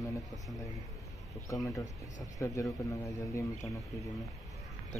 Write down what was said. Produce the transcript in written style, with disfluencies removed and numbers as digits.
मेहनत पसंद आएगी तो कमेंट और सब्सक्राइब जरूर करना गाइस। जल्दी मिलता है नेक्स्ट वीडियो में।